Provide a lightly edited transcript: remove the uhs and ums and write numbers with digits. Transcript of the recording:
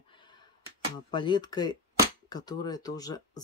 Палеткой, которая тоже